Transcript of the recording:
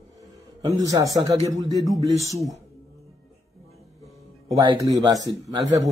An m di w sa, sankan gen pou l dedouble sou ou. Ou pa eklere pase m. M al fè.